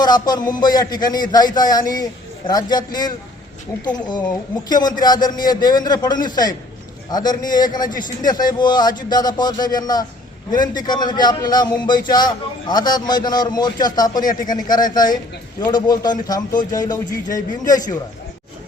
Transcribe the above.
आपण मुंबई या ठिकाणी जायचं आहे आणि राज्यातील मुख्यमंत्री आदरणीय देवेंद्र फडणवीस साहेब, आदरणीय एकनाथजी शिंदे साहेब व अजितदादा पवार साहेब यांना विनंती करण्यासाठी आपल्याला मुंबईच्या आझाद मैदानावर मोर्चा स्थापन या ठिकाणी करायचा आहे. एवढं बोलतो आणि थांबतो. जय लहुजी, जय भीम, जय शिवराय.